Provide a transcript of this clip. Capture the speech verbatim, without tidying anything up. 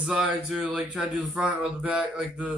Sides or like try to do the front or the back, like the.